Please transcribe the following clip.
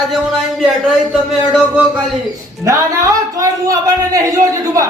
આજે હું અહીં બેઠા હી, તમે હેડો કો ખાલી. ના ના હો, તોય હું આવવાના નહીં જો જેઠુભા.